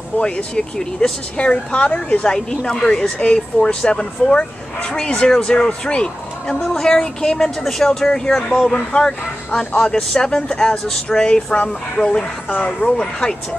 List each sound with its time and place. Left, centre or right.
0.2 s a woman's voice: centre
2.3 s speech: centre
12.4 s a woman's voice: left
12.8 s speech: centre